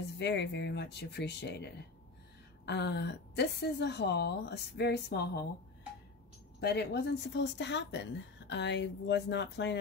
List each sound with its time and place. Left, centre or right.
0.2 s speech: left
6.6 s speech: left